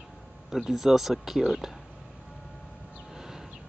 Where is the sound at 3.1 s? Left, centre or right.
Centre.